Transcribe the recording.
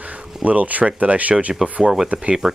Little trick that I showed you before with the paper.